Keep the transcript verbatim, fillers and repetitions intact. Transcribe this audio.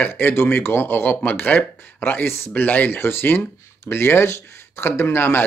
Aide aux migrants Europe Maghreb، رئيس بالعين الحسين بلياج. تقدمنا مع.